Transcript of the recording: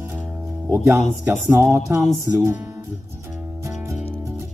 Och ganska snart han slog.